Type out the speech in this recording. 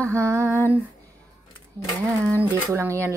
Ayan, dito lang yan.